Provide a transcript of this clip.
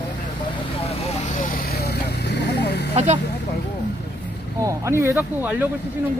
가자. 아니 왜 자꾸 알력을 쓰시는?